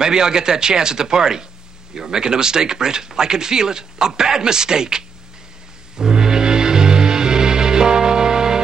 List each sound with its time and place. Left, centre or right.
0.0 s speech: centre
5.9 s music: centre